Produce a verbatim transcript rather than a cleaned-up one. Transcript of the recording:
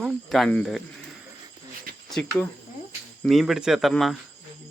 കണ്ട്. ചിക്കു, മീൻ പിടിച്ച എത്രണ്ണ?